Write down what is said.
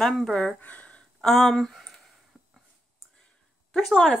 Remember, there's a lot of